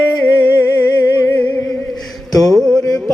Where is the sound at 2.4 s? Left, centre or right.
Centre.